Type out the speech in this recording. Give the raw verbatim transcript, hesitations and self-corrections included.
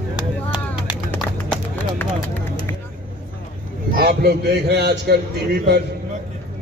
आप लोग देख रहे हैं आजकल टीवी पर।